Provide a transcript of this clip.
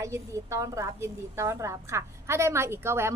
ยินดีต้อนรับยินดีต้อนรับค่ะ ถ้าได้มาอีกก็แวะ